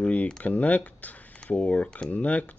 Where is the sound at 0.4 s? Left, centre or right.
Left.